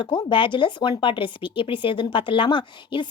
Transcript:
இருக்கும். Bachelors one pot recipe எப்படி செய்யுதுன்னு பார்த்துடலாமா? இது.